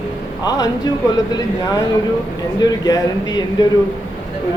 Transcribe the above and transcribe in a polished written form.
ആ 5 കൊല്ലത്തിൽ എന്റെ ഒരു ഗ്യാരണ്ടി, എന്റെ ഒരു